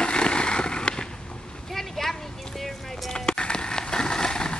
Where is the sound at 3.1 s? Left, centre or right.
Left.